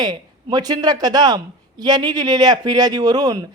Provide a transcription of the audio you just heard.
मच्छिंद्र कदम यांनी दिलेल्या फिर्यादीवरून.